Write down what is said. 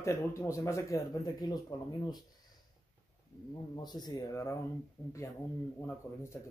El último se me hace que de repente aquí los palominos, no sé si agarraron un piano, un acordeonista que